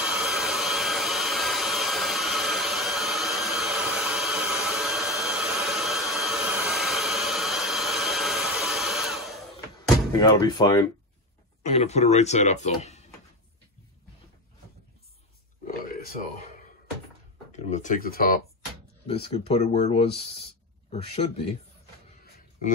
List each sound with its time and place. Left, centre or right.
0.0 s hair dryer: centre
10.1 s speech: centre
11.6 s speech: left
15.6 s a sound: left
17.5 s speech: left
19.0 s speech: left